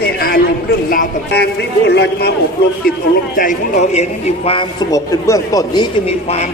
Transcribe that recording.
อารมณ์เรื่องราวต่างๆที่พวกเราจะมาอบรมจิตอบรมใจของเราเองให้มีความสงบเป็นเบื้องต้นนี้จะมีความ